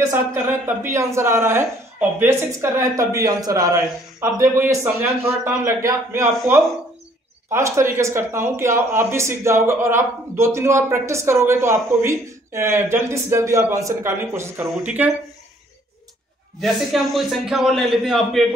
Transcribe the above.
के साथ कर रहे हैं तब भी आंसर आ रहा है और बेसिक्स कर रहे हैं तब भी आंसर आ रहा है। अब देखो ये समझाने थोड़ा टाइम लग गया, मैं आपको अब फास्ट तरीके से करता हूं कि आप भी सीख जाओगे और आप 2-3 बार प्रैक्टिस करोगे तो आपको भी जल्दी से जल्दी आप आंसर निकालने की कोशिश करोगे, ठीक है। जैसे कि हम कोई संख्या और ले लेते हैं, आपको एक।